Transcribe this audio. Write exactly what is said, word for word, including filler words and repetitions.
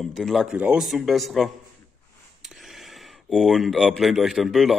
Den Lack wieder aus zum Besseren und äh, blende euch dann Bilder.